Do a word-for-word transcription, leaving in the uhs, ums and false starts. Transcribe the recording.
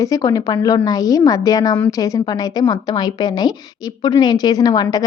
కొన్ని పనులు ఉన్నాయి. మధ్యాహ్నం చేసిన పని అయితే మొత్తం అయిపోయినాయి. ఇప్పుడు నేను చేసిన వంట.